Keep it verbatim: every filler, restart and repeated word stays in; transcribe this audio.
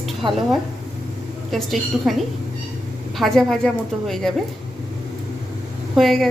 ভালো হয়, জাস্ট একটুখানি ভাজা ভাজা মতো হয়ে যাবে। হয়ে গেছে।